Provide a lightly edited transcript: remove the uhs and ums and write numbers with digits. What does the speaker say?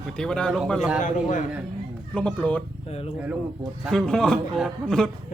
เทวดาลงมา พอดีเลยนะ ลงมาโปรด เออลง เออลงมาโปรดสัตว์ ลงมาโปรดมนุษย์